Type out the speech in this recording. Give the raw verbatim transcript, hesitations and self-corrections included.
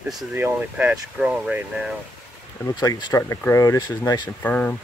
This is the only patch growing right now. It looks like it's starting to grow. This is nice and firm.